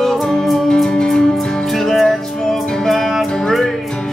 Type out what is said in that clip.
To that Smoky Mountain range.